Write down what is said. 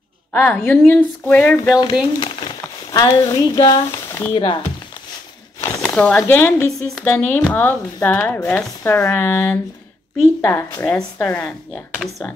Union Square Building, Al Rigga, Deira. So again, this is the name of the restaurant, Pita Restaurant. Yeah, this one.